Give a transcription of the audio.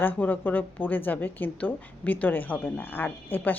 তাড়াহুড়ো করে পুড়ে যাবে, কিন্তু ভিতরে হবে না। আর এপাশ।